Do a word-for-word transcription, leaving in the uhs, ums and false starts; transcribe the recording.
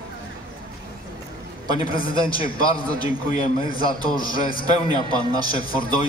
Panie prezydencie, bardzo dziękujemy za to, że spełnia pan nasze fordońskie.